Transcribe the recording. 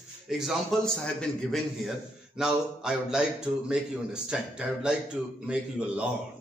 Examples have been given here. Now I would like to make you understand. I would like to make you learn.